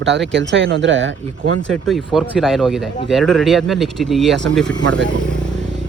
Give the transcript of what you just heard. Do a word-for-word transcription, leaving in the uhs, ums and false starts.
But ಆದರೆ ಕೆಲಸ ಏನು ಅಂದರೆ, ಈ ಕೋನ್ ಸೆಟ್ಟು, ಈ fork seal oil ಹೋಗಿದೆ. ಇದೆರಡು ರೆಡಿ ಆದಮೇಲೆ ನೆಕ್ಸ್ಟ್ ಇಲ್ಲಿ ಈ ಅಸೆಂಬ್ಲಿ ಫಿಟ್ ಮಾಡಬೇಕು.